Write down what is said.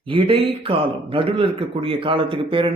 இடைக்காலம், நடுவில் இருக்கக்கூடிய காலத்துக்கு பேர்.